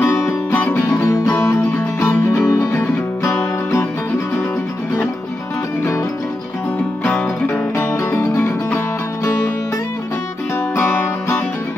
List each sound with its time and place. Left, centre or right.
0.3 s music: left
7.1 s music: centre
7.7 s music: left
10.8 s music: left